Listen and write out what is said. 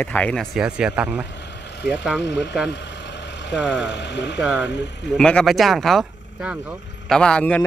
ไถเนี่ยเสียตังค์ไหม เสียตังค์เหมือนกัน ก็เหมือนกัน เหมือนกับไปจ้างเขา จ้างเขา แต่ว่าเงิน